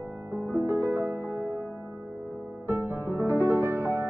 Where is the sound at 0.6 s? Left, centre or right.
Right.